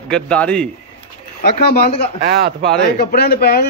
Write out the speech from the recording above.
غداری۔ اکھاں بند کر۔ اے ہتھ پھڑ۔ اے کپڑیاں دے پے۔